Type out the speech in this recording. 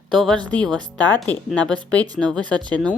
То важливо стати на безпечну височину.